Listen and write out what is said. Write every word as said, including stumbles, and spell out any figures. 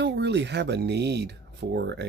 Don't really have a need for a